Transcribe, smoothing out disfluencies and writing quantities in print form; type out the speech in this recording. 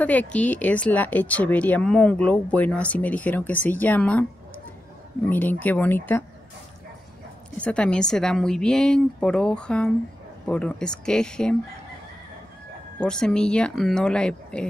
Esta de aquí es la Echeveria Moonglow, bueno, así me dijeron que se llama. Miren qué bonita. Esta también se da muy bien por hoja, por esqueje, por semilla. No la he